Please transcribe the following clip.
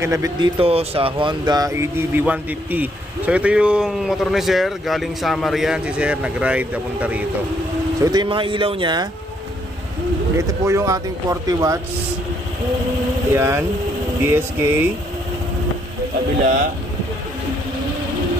Kinabit dito sa Honda ADV 150. So ito yung motor ni Sir, galing Samar yan si Sir, nag-ride papunta rito. So ito yung mga ilaw niya. Ito po yung ating 40 watts. Ayan, DSK. Kabila.